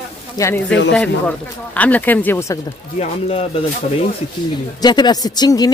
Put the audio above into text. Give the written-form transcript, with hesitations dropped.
يعني زي الذهبي برضو. عامله كام دي يا أبو سجدة؟ دي عامله بدل 70 60 جنيه. دي هتبقى ب 60 جنيه.